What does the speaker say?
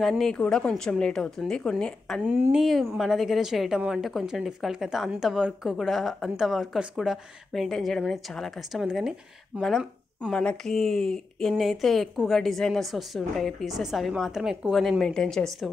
అన్నీ కూడా కొంచెం లేట్ అవుతుంది. కొన్ని అన్నీ మన దగ్గరే చేయటము అంటే కొంచెం డిఫికల్ట్ కదా, అంత వర్క్ కూడా అంత వర్కర్స్ కూడా మెయింటైన్ చేయడం అనేది చాలా కష్టం. అందుకని మనకి ఎన్నైతే ఎక్కువగా డిజైనర్స్ వస్తూ ఉంటాయి పీసెస్, అవి మాత్రం ఎక్కువగా నేను మెయింటైన్ చేస్తూ.